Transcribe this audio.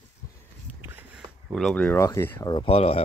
Oh, lovely Rocky or Apollo.